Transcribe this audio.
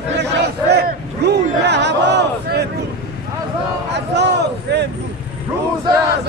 نشسته روی هواست امروز، عزاست امروز، روز.